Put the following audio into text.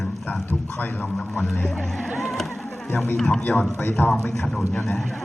สาธุค่อยลงน้ำมนต์เลย ยังมีทองหยอดไฟทองไม่ขนุนอยู่นะ